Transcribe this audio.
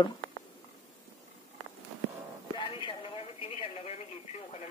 জানি শ্যামনগর, আমি চিনি শ্যামনগর, আমি গেছি ওখানে।